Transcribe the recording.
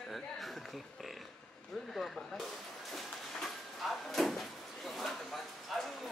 Lu di kolam berenang.